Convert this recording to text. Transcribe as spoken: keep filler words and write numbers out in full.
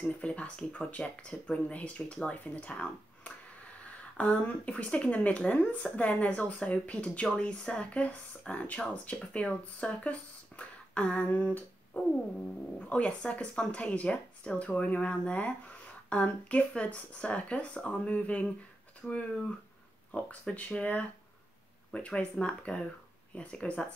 The Philip Astley project to bring the history to life in the town. Um, if we stick in the Midlands, then there's also Peter Jolly's Circus, uh, Charles Chipperfield's Circus, and ooh, oh yes, Circus Fantasia, still touring around there. Um, Gifford's Circus are moving through Oxfordshire. Which way's the map go? Yes, it goes that